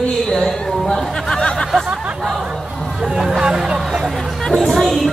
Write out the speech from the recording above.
ที่เหลือให้กูวะ ไม่ใช่